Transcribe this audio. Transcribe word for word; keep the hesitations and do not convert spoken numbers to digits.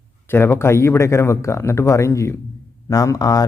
ചിലപ്പോൾ കൈ ഇവിടേക്കരം വെക്കുക, എന്നിട്ട് പറയും ചെയ്യും നാം.